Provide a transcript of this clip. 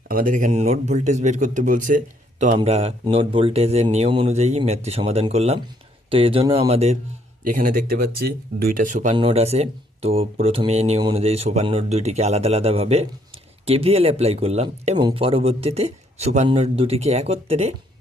আমাদের এখানে node voltage বের করতে বলছে, তো আমরা নোড ভোল্টেজের নিয়ম অনুযায়ী ম্যাথটি সমাধান করলাম। তো এজন্য আমাদের এখানে দেখতে পাচ্ছি দুইটা সুপার নোড আছে। তো প্রথমে নিয়ম অনুযায়ী সুপার নোড দুইটিকে আলাদা আলাদাভাবে কেভিএল অ্যাপ্লাই করলাম এবং পরবর্তীতে সুপার নোড দুটিকে একত্রে